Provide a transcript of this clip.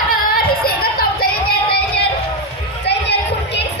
เออที่สี่ก็ตกใจเย็นๆใจเย็นใจเย็นคุณกิ๊ก